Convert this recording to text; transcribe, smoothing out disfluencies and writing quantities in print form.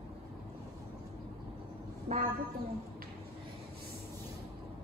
3 phút cho nên.